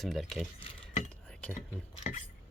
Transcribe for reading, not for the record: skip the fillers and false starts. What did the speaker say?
이렇게.